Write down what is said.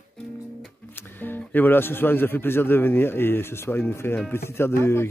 Et voilà, ce soir, il nous a fait plaisir de venir et ce soir, il nous fait un petit air de